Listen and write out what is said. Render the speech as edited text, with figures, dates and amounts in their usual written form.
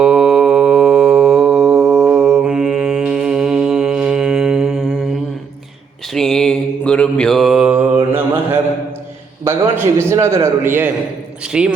ஸ்ரீ குருப்யோ நமஹ. பகவான் ஸ்ரீ விஸ்வநாதர் அருளிய ஸ்ரீ.